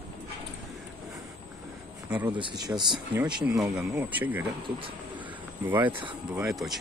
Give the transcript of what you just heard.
Народу сейчас не очень много, но вообще говоря, тут бывает очень.